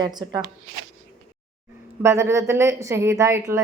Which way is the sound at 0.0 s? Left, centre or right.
Centre.